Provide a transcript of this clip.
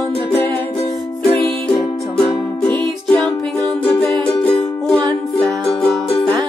On the bed. Three little monkeys jumping on the bed. One fell off.